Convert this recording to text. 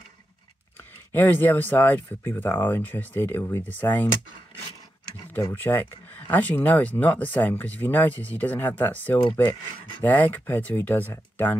Here is the other side for people that are interested. It will be the same. Double check. Actually, no, it's not the same, because if you notice, he doesn't have that silver bit there compared to he does down.